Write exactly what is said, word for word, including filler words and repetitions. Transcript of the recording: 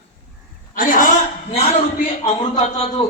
आणि हा ज्ञानरूपी अमृताचा जो.